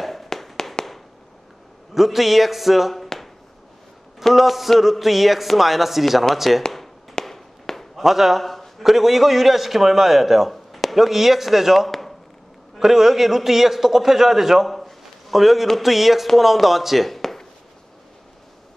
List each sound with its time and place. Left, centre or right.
0.0 s tap: centre
2.0 s speech: centre
4.3 s speech: centre
7.2 s fireworks: centre
8.0 s a man's voice: centre
17.2 s a sound: centre